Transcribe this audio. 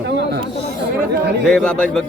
जय बाबा.